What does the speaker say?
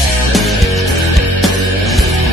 (no speech)